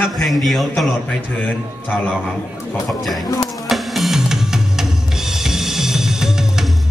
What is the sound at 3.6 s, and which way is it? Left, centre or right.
Drum kit, centre.